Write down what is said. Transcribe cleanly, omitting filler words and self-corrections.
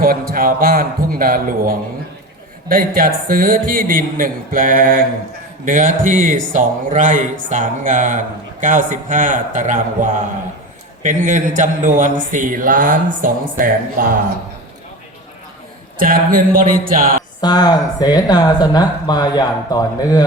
ชนชาวบ้านทุ่งนาหลวง ได้จัดซื้อที่ดินหนึ่งแปลง เนื้อที่2 ไร่ 3 งาน 95 ตารางวา เป็นเงินจำนวน4,200,000 บาท จากเงินบริจาคสร้างเสนาสนะมาอย่างต่อเนื่อง